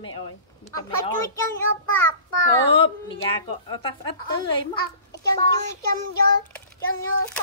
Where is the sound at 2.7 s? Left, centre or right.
Centre.